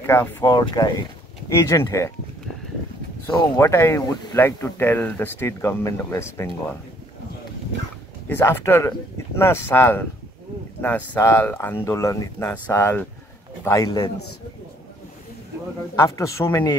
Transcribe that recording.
का फॉर का एक एजेंट है। So what I would like to tell the state government of West Bengal is after इतना साल आंदोलन, इतना साल violence, after so many